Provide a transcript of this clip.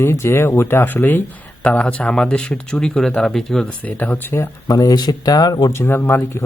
যে ওইটা আসলেই তারা হচ্ছে আমাদের শিট চুরি করে তারা বিক্রি করতেছে। এটা হচ্ছে মানে এই শিটটার অরিজিনাল মালিক।